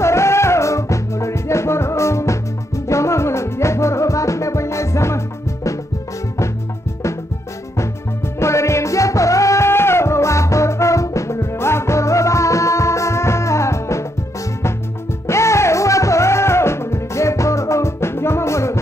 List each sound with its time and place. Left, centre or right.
0.0 s music: left
8.4 s music: left
15.2 s music: left